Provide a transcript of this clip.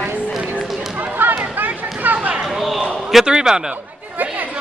Get the rebound, Evan.